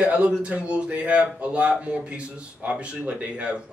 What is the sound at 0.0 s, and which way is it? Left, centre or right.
Speech, right.